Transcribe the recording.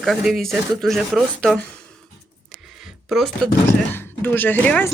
Дивіться, тут уже просто, просто дуже, дуже грязно.